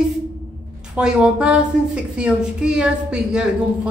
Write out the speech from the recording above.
21 person, 16 gear, speed going